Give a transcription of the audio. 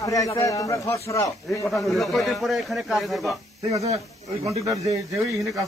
তোমরা ঘর সরাও। এই কথা কইলে। কয়দিন পরে এখানে কাজ ধরবা। ঠিক আছে, ওই কন্ট্রাক্টর যে ওইখানে কাজ।